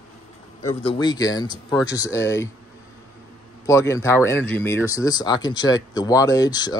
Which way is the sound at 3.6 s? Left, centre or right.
Centre.